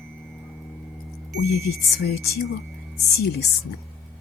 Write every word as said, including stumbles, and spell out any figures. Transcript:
Уявіть своє тіло цілісним.